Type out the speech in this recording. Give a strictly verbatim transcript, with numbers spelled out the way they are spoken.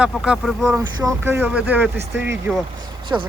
Я поки прибором щелкаю, ви дивитесь це відео. Все.